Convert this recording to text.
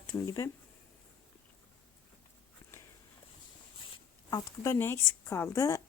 Gibi. Atkıda ne eksik kaldı?